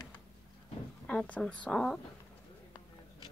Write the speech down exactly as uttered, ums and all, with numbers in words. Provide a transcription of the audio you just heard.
Add some salt.